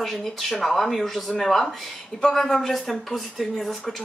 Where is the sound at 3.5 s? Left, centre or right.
Centre.